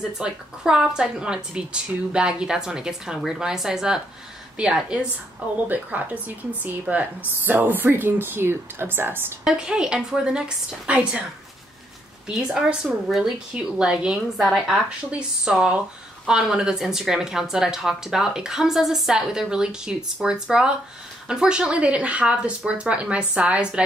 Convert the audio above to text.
It's like cropped. I didn't want it to be too baggy. That's when it gets kind of weird when I size up. But yeah, it is a little bit cropped as you can see, but so freaking cute. Obsessed. Okay, and for the next item, these are some really cute leggings that I actually saw on one of those Instagram accounts that I talked about. It comes as a set with a really cute sports bra. Unfortunately, they didn't have the sports bra in my size, but I